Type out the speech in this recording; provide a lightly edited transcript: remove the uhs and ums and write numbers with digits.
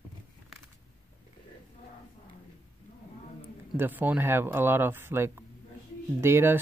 The phone have a lot of like data.